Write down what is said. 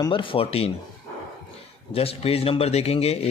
Number 14, just page number देखेंगे।